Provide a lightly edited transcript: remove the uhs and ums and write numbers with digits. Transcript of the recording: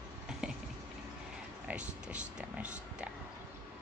मस्त मस्त मस्त.